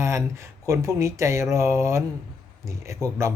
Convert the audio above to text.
น คนพวกนี้ใจร้อน นี่ไอ้พวกดอม